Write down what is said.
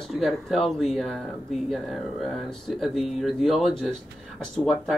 You got to tell the radiologist as to what type.